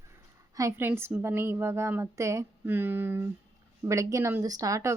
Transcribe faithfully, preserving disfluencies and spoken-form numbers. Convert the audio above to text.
Hi friends, ಬನ್ನಿ ಇವಾಗ ಮತ್ತೆ ಬೆಳಗ್ಗೆ ನಮ್ಮದು ಸ್ಟಾರ್ಟ್.